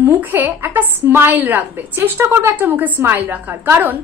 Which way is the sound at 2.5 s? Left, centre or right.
Right.